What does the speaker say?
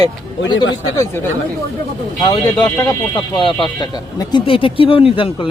ওইটাই মিথ্যে কইছে, ওটা ঠিক। হ্যাঁ, ওইটা 10 টাকা, প্রসাদ 5 টাকা। না, কিন্তু এটা কিভাবে নির্ধারণ করলেন?